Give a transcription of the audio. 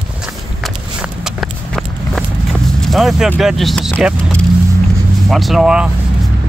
Don't it feel good just to skip once in a while?